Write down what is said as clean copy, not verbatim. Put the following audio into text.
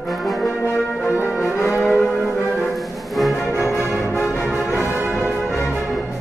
(no speech)